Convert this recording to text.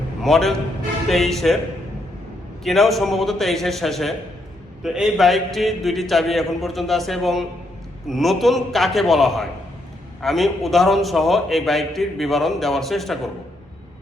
Model 23-এর, কেনাও সম্ভবত 23-এর শেষে। তো এই বাইকটি দুইটি চাবি এখন পর্যন্ত আছে এবং নতুন কাকে বলা হয় আমি উদাহরণ সহ এই বাইকটির বিবরণ দেওয়ার চেষ্টা করব।